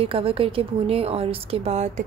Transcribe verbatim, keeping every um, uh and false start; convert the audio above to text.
Cover करके भूनें और उसके बाद।